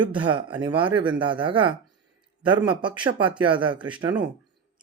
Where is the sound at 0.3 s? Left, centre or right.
Centre.